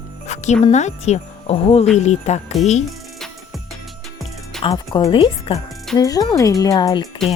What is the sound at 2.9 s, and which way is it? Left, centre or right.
Music, centre.